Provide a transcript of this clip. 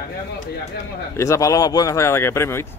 Y esa paloma pueden hacer hasta que premio, ¿viste?